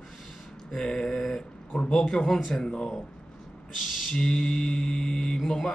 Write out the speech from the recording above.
この防共本線の詩もま